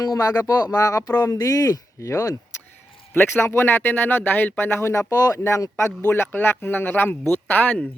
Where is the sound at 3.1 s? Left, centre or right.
Left.